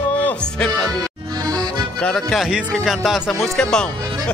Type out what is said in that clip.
Você tá doido. O cara que arrisca cantar essa música é bom.